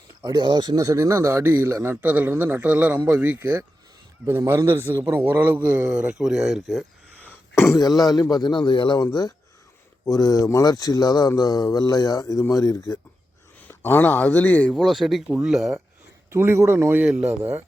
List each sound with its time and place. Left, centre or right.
0.3 s a man's voice: right; by 3.4 s centre
4.3 s a man's voice: right; by 6.8 s centre
7.5 s speech: left
7.8 s a man's voice: left
9.0 s speech: left
13.6 s a man's voice: left
14.7 s speech: centre
15.3 s speech: centre
15.5 s speech: centre
16.3 s speech: right
17.0 s speech: centre